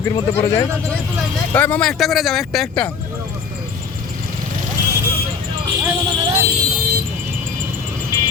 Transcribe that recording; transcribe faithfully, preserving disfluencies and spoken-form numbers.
মধ্যে পড়ে যায়। ওই মামা, একটা করে যাও, একটা একটা।